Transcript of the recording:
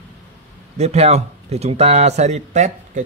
Tiếp theo thì chúng ta sẽ đi test cái.